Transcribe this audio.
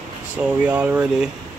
So we already.